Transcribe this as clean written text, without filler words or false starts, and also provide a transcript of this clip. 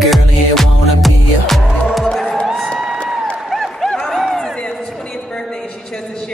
Girl here wanna be a. Suzanne's 20th birthday, she chose to share.